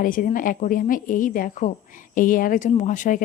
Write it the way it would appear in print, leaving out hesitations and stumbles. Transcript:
আর এসেছিলাম অ্যাকোরিয়ামে। এই দেখো, এই আরেকজন মহাশয়কে।